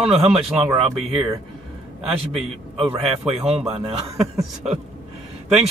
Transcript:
Don't know how much longer I'll be here. I should be over halfway home by now. So, thanks.